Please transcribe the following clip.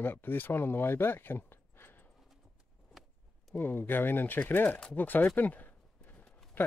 Up to this one on the way back, and we'll go in and check it out. It looks open. Don't